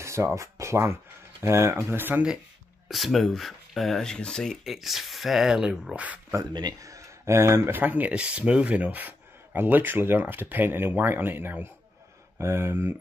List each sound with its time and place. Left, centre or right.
0.0 s speech: right
2.9 s speech: centre
6.8 s speech: right